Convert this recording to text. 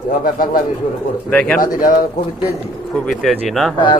পাগলামি শুরু করছে। দেখেন। মাদিটা খুবই তেজি। খুবই তেজি না? হ্যাঁ।